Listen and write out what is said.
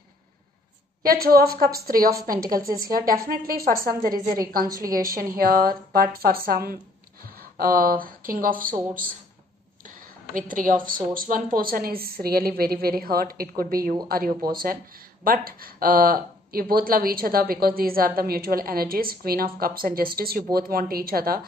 Yeah, Two of Cups, Three of Pentacles is here. Definitely for some there is a reconciliation here, but for some, King of Swords with Three of Swords. One person is really very, very hurt. It could be you or your person. But you both love each other because these are the mutual energies. Queen of Cups and Justice. You both want each other.